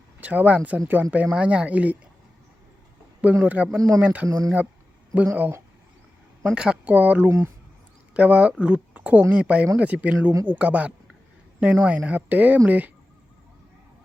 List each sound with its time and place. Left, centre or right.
0.2 s speech: right
3.4 s speech: centre
3.8 s speech: right
4.0 s speech: right
4.3 s speech: right
5.2 s speech: right
6.4 s speech: centre
7.3 s speech: right
8.1 s speech: centre